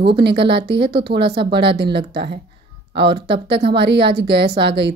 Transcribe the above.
धूप निकल आती है तो थोड़ा सा बड़ा दिन लगता है। और तब तक हमारी आज गैस आ गई।